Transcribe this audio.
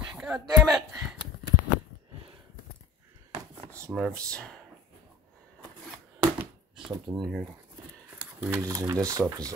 God damn it. Smurfs. Something in here. Greases, and this stuff is